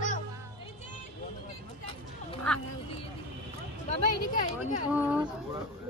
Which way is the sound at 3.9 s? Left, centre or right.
Left.